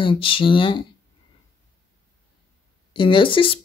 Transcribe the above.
Correntinha. E nesse